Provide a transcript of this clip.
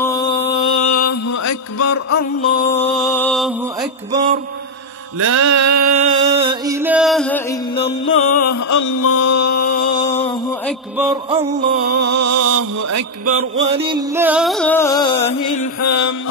الله أكبر، الله أكبر، لا إله إلا الله، الله أكبر، الله أكبر، ولله الحمد.